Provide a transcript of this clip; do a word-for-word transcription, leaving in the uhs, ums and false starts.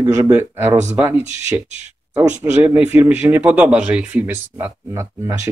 Żeby rozwalić sieć. Załóżmy, że jednej firmie się nie podoba, że ich film jest, ma, ma, ma sieć.